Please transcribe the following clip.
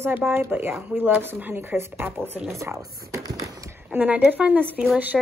I buy, but yeah, we love some Honeycrisp apples in this house. And then I did find this Fila shirt.